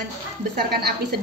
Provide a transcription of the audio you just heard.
Besarkan api sedikit.